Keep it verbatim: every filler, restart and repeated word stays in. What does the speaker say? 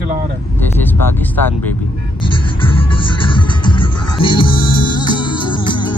चला रहा है। This is Pakistan baby.